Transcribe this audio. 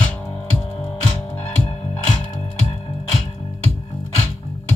(no speech)